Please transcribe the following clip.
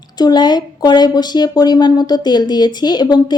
চুলায় কড়াই বসিয়ে পরিমাণ মতো তেল দিয়েছি এবং